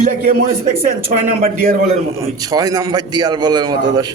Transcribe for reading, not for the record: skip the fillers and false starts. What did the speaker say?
কেমন হয়েছে দেখছেন? 6 নাম্বার ডিয়ার বলের মতো। 6 নাম্বার ডিয়ার বলের মতো দর্শক।